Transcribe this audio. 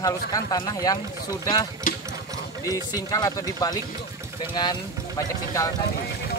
Menghaluskan tanah yang sudah disingkal atau dibalik dengan bajak singkal tadi.